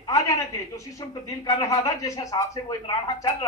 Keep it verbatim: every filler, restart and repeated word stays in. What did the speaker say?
आ जाने थे, जो सिस्टम तब्दील कर रहा था, जिस हिसाब से वो इमरान खान चल रहा।